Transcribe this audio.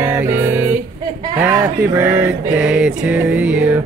Happy birthday to you.